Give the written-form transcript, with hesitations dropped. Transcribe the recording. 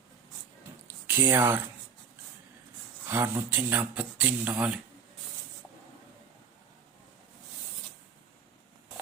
KR 644.